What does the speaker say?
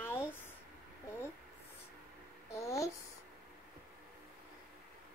S H S.